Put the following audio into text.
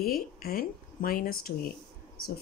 and minus 2a. So